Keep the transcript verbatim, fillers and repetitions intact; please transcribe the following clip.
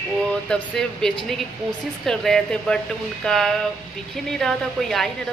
वो तब से बेचने की कोशिश कर रहे थे, बट उनका दिख ही नहीं रहा था, कोई आ ही नहीं रहा।